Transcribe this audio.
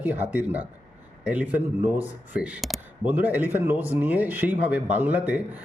কি হাতির নাক, elephant nose fish. বন্ধুরা, এলিফ্যান্ট নোজ নিয়ে সেইভাবে বাংলাতে